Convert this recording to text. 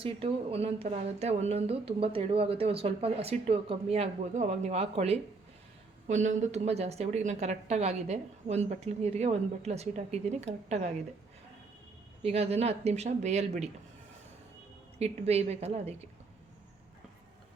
ಹಸಿಟ್ಟು ಒಂದೊಂದು ಥರ ಆಗುತ್ತೆ, ಒಂದೊಂದು ತುಂಬ ತೆಳುವಾಗುತ್ತೆ, ಒಂದು ಸ್ವಲ್ಪ ಹಸಿಟ್ಟು ಕಮ್ಮಿ ಆಗ್ಬೋದು, ಅವಾಗ ನೀವು ಹಾಕ್ಕೊಳ್ಳಿ. ಒಂದೊಂದು ತುಂಬ ಜಾಸ್ತಿ ಆಗ್ಬಿಟ್ಟು ಈಗ ನಾನು ಕರೆಕ್ಟಾಗಿ ಆಗಿದೆ. ಒಂದು ಬಟ್ಲು ನೀರಿಗೆ ಒಂದು ಬಟ್ಲು ಹಸಿಟ್ಟು ಹಾಕಿದ್ದೀನಿ, ಕರೆಕ್ಟಾಗಿ ಆಗಿದೆ. ಈಗ ಅದನ್ನು 10 ನಿಮಿಷ ಬೇಯಲು ಬಿಡಿ. ಹಿಟ್ಟು ಬೇಯಬೇಕಲ್ಲ ಅದಕ್ಕೆ.